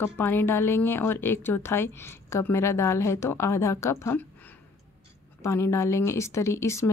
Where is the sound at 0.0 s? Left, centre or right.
Centre.